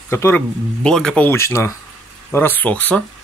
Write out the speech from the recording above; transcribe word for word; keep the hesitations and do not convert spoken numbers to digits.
который благополучно рассохся.